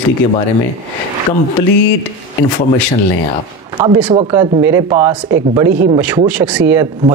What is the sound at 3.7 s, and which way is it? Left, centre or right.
Speech, centre.